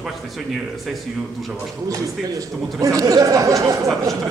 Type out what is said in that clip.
Бачите, сьогодні сесію дуже важко провести, тому 30 числа хочу вам сказати, що